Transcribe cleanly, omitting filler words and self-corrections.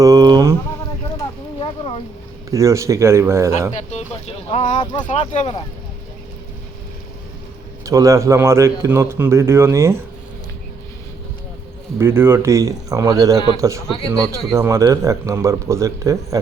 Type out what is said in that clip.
প্রিয় শিকারী ভাইয়েরা, চলে আসলাম আরও একটি নতুন ভিডিও নিয়ে। ভিডিওটি আমাদের একতা শৌখিন মৎস্য খামারের ১ নম্বর প্রজেক্টে।